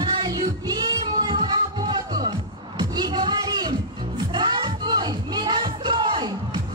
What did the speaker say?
На любимую работу и говорим: здравствуй, Мегастрой!